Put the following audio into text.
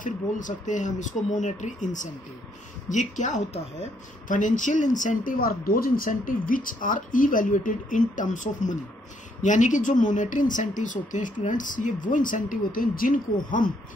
फिर बोल सकते हैं हम इसको मॉनेटरी इंसेंटिव। ये क्या होता है? Financial incentive are those incentive which are evaluated in terms of money. यानी कि जो मॉनेटरी इंसेंटिव्स होते हैं स्टूडेंट्स, ये वो इंसेंटिव होते हैं जिनको हम